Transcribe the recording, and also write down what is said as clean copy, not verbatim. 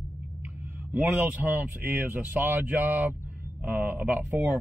One of those humps is a sod job, about 4 or